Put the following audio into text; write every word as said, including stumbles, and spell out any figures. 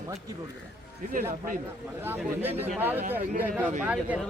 இல்ல இல்ல, அப்படி இல்லை.